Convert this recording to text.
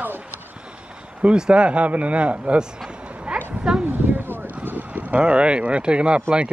Who's that having a nap? That's some weird horse. All right, we're taking off blanket.